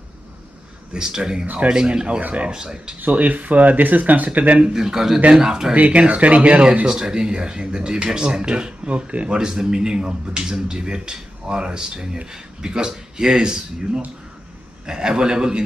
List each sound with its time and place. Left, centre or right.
0.9 s speech: centre
1.4 s speech: right
1.7 s a man's voice: centre
2.2 s speech: right
2.5 s speech: centre
3.0 s speech: right
4.7 s speech: centre
5.8 s speech: right
6.9 s a man's voice: centre; by 9.4 s right
9.4 s a man's voice: centre